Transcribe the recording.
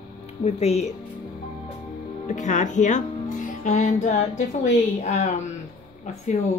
With the card here, and definitely I feel